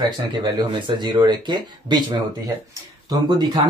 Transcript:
Fraction की value हमेशा 0 और 1 के बीच में होती है। तो हमको दिखाना।